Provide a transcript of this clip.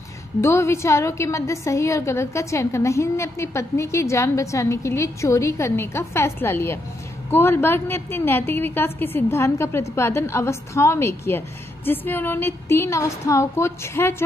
दो विचारों के मध्य सही और गलत का चयन करना। हिंद ने अपनी पत्नी की जान बचाने के लिए चोरी करने का फैसला लिया। कोहलबर्ग ने अपने नैतिक विकास के सिद्धांत का प्रतिपादन अवस्थाओं में किया, जिसमें उन्होंने 3 अवस्थाओं को 6